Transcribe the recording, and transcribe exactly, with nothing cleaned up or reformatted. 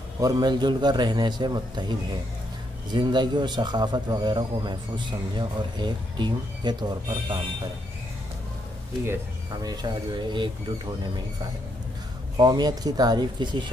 और मिलजुल कर रहने से मुत्तहिद है। ज़िंदगी और सक़ाफ़त वगैरह को महफूज समझें और एक टीम के तौर पर काम करें। ठीक है, हमेशा जो है एकजुट होने में ही फ़ायदा। कौमियत की तारीफ़ किसी।